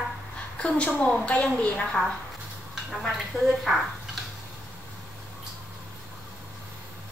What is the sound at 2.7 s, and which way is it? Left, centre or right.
Speech, centre.